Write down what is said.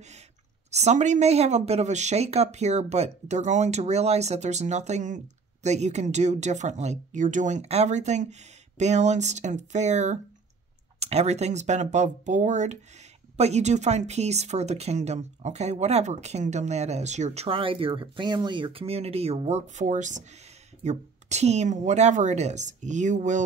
Somebody may have a bit of a shake-up here, but they're going to realize that there's nothing that you can do differently. You're doing everything balanced and fair. Everything's been above board. But you do find peace for the kingdom, okay? Whatever kingdom that is. Your tribe, your family, your community, your workforce, your team, whatever it is. You will